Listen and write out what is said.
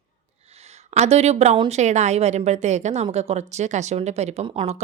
അതൊരു ബ്രൗൺ ഷെയ്ഡായി വരുമ്പോഴത്തേക്ക് നമുക്ക് കുറച്ച് കശുവണ്ടി പരിപ്പും ഉണക്ക